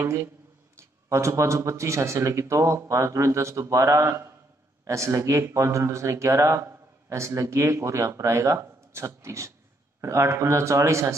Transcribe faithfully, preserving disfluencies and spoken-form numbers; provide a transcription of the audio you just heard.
पाँचों पाँचों पच्चीस, ऐसे लगी दो, पाँच दूनी दस तो बारह, ऐसे लगी एक, पाँच दूनी दस ग्यारह, ऐसे लगी एक, और यहाँ पर आएगा छत्तीस। फिर आठ पंजा चालीस, ऐसे।